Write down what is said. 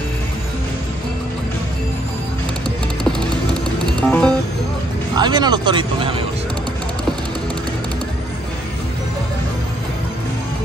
Ahí vienen los toritos, mis amigos.